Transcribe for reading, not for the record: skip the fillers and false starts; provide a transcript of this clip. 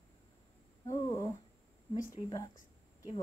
Oh, mystery box.